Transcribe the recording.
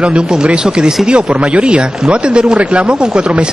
De un Congreso que decidió por mayoría no atender un reclamo con 4 meses.